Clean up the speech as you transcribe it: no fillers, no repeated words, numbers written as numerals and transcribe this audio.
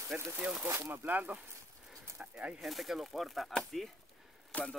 Este sí es un poco más blando. Hay gente que lo corta así. Cuando